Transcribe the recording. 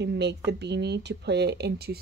Make the beanie to put it into